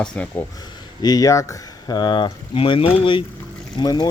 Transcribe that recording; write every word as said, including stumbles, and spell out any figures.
Власнику. І як е, минулий, минулий.